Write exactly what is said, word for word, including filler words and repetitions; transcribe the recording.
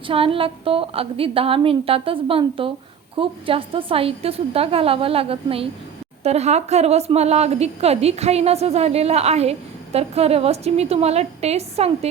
छान लागतो, अगदी दहा मिनिटातच बनतो, खूप जास्त साहित्यसुद्धा घालावं लागत नाही. तर हा खरवस मला अगदी कधी खाईन असं झालेला आहे. तर खरवसची मी तुम्हाला टेस्ट सांगते.